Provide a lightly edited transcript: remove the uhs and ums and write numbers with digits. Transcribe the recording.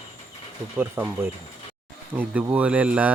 Super സംഭവമായിരുന്നു. ഇതുപോലെ എല്ലാ.